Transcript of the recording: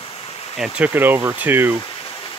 and took it over to